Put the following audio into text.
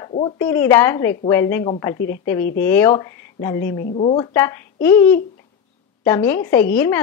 Utilidad. Recuerden compartir este video, darle me gusta y también seguirme.